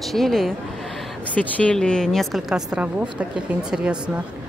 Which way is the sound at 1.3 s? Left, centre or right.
Centre.